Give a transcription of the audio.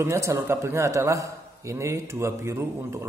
Sebelumnya jalur kabelnya adalah ini dua biru untuk